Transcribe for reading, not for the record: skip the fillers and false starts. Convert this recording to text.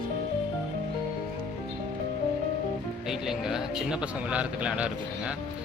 சைடில் இங்கே சின்ன பசங்க விளையாடுறதுக்குலாம் இடம் இருக்குதுங்க.